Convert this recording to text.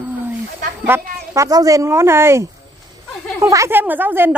Vặt rau dền ngon hầy. Không phải thêm một rau dền.